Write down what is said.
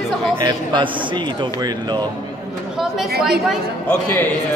È passito quello. Ok.